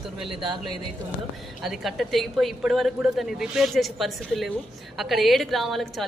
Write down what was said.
వెళ్ళే దారిలో ఏదైతే ఉందో అది కట్ట తెగిపోయి ఇప్పటి వరకు కూడా దాన్ని రిపేర్ చేసే పరిస్థితులు లేవు. అక్కడ 7 గ్రామాలకు చాలా.